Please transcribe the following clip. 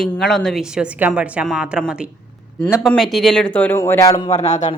നിങ്ങളൊന്ന് വിശ്വസിക്കാൻ പഠിച്ചാൽ മാത്രം മതി. ഇന്നിപ്പം മെറ്റീരിയൽ എടുത്തോലും ഒരാളും പറഞ്ഞ അതാണ്.